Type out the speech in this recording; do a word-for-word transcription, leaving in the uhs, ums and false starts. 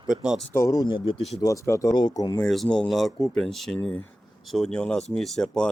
п'ятнадцятого грудня дві тисячі двадцять п'ятого року ми знов на Куп'янщині. Сьогодні у нас місія по